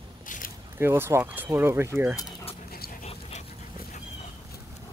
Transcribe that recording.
Okay, let's walk toward over here.